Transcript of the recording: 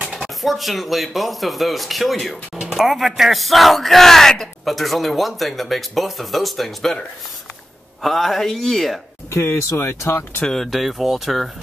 Unfortunately, both of those kill you. Oh, but they're so good! But there's only one thing that makes both of those things better. Yeah. Okay, so I talked to Dave Walter.